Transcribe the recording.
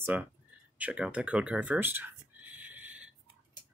Let's check out that code card first.